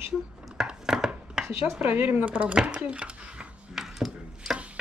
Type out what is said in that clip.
Сейчас проверим на прогулке.